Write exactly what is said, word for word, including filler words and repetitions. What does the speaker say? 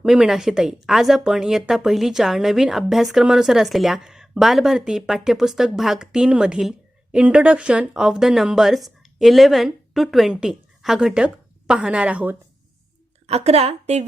मी मीनाक्षीताई. आज आपण इयत्ता पहिलीच्या नवीन अभ्यासक्रमानुसार असलेल्या बालभारती पाठ्यपुस्तक भाग तीनमधील Introduction of the Numbers eleven to twenty हा घटक पाहणार आहोत. अकरा ते.